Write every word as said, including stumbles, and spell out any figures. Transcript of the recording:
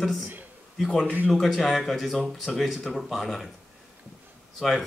ती क्वांटिटी लोकांची आहे का जे जाऊन सगळे चित्रपट पाहणार आहेत? So I.